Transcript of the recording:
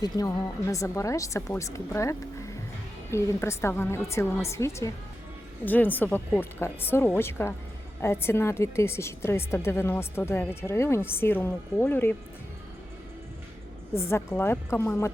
Від нього не забереш, це польський бренд, і він представлений у цілому світі. Джинсова куртка, сорочка, ціна 2399 гривень в сірому кольорі з заклепками.